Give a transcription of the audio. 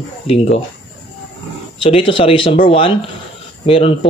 Linggo. So dito sa race number 1, meron po